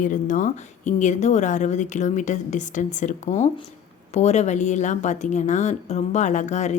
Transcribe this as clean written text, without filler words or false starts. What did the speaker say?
இருந்தோம். இங்கேருந்து ஒரு 60 கிலோமீட்டர் டிஸ்டன்ஸ் இருக்கும். போகிற வழியெல்லாம் பார்த்திங்கன்னா ரொம்ப அழகாக.